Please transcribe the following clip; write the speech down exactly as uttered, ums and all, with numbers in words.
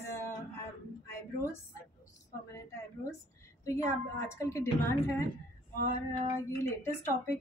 Eyebrows, permanent eyebrows, तो ये अब आजकल की डिमांड है और ये लेटेस्ट टॉपिक।